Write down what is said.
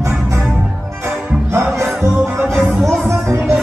Adiós, compa, Jesús.